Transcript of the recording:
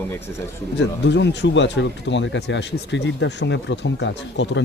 আচ্ছা, এক্সারসাইজ শুরু করা হয়। দুজন চুপ আছে, একটু তোমাদের কাছে আসি। সৃজিতদার সঙ্গে প্রথম কাজ কতটা?